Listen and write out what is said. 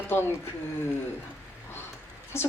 어떤 그 사실.